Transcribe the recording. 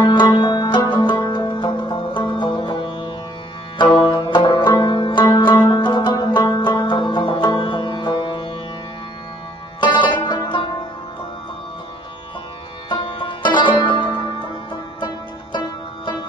(no speech)